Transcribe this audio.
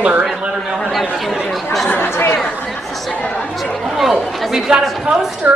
And let her know how to get her. Oh, we've got a poster.